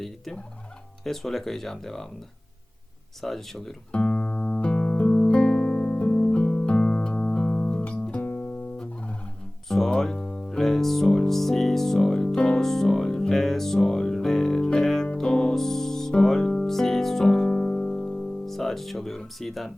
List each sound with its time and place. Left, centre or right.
1.0 s speech: centre
3.2 s speech: centre
3.9 s music: left
8.8 s music: centre
9.6 s music: centre
15.0 s music: centre
15.3 s music: centre